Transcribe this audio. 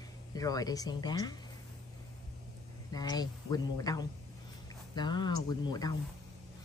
Rồi đây sen đá. Đây, quỳnh mùa đông. Đó, quỳnh mùa đông.